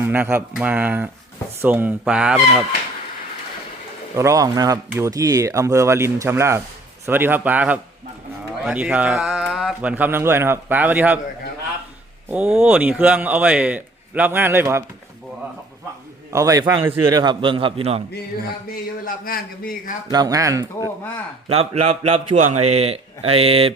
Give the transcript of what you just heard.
นะครับ มาส่งป๋านะครับ ร่องนะครับ อยู่ที่อำเภอวารินชำราบ สวัสดีครับป๋าครับ สวัสดีครับ วันคำนั่งด้วยนะครับป๋าสวัสดีครับ โอ้นี่เครื่องเอาไว้รับงานเลยป่ะครับ เอาไว้ฟังซื่อๆด้วยครับเบิ้งครับพี่น้อง มีอยู่ครับมีอยู่รับงานก็มีครับ รับงาน โทรมา รับช่วงไอ